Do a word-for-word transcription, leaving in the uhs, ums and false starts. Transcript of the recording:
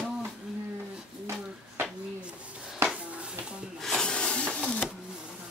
오늘 오월 구일 제가 대관을 맡은.